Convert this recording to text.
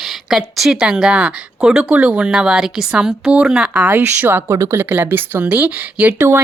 ఖచ్చితంగా కొడుకులు ఉన్నవారికి సంపూర్ణ ఆయుష్ ఆ కొడుకులకు లభిస్తుంది. ఎటువంటి